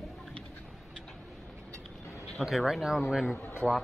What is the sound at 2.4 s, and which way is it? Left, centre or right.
Speech, centre.